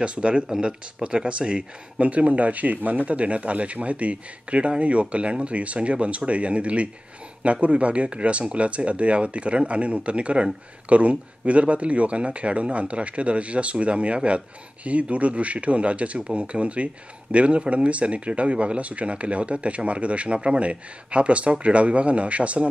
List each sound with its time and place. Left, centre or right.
0.0 s speech: right